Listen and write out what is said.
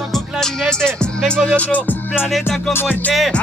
Con clarinete, vengo de otro planeta como ET.